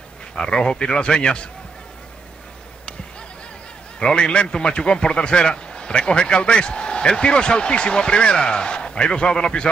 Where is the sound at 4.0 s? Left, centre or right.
Left.